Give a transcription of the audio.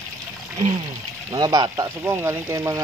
Mga bata subong galing kay mga.